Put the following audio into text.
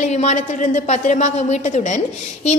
விமானத்திலிருந்து பத்திரமாக மீட்டதுடன்.